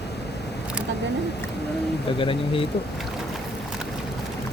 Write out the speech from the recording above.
Ang tagal na. Tagalan yung hito.